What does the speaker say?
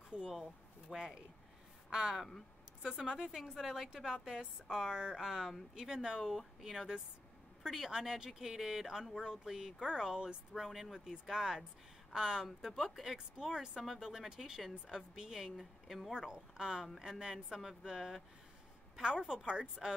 Cool way. So some other things that I liked about this are, even though, you know, this pretty uneducated, unworldly girl is thrown in with these gods, the book explores some of the limitations of being immortal, and then some of the powerful parts